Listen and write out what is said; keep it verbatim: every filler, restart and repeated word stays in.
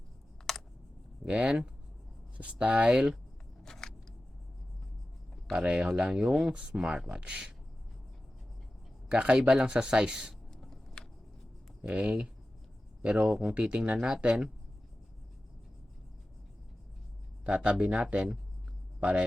Again, sa style, pareho lang yung smartwatch. Kakaiba lang sa size. Okay. Pero kung titingnan natin, tatabi natin, pareho.